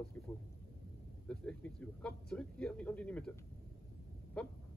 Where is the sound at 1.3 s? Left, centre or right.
Centre.